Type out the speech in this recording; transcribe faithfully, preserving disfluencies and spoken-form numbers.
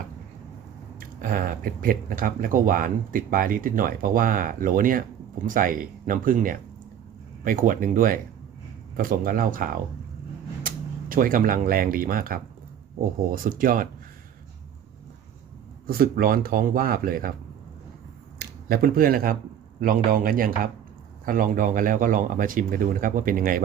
อ่าเผ็ดๆนะครับ แล้วก็หวานติดปลายลิ้นนิดหน่อย เพราะว่าโหลเนี่ยผมใส่น้ำผึ้งเนี่ย ไปขวดหนึ่งด้วย ผสมกับเหล้าขาว ช่วยกำลังแรงดีมากครับ โอ้โห สุดยอด รู้สึกร้อนท้องวาบเลยครับ และเพื่อนๆนะครับ ลองดองกันยังครับ ถ้าลองดองกันแล้วก็ลองเอามาชิมกันดูนะครับ ว่าเป็นยังไง